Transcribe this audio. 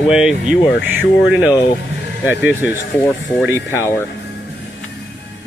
Way you are sure to know that this is 440 power.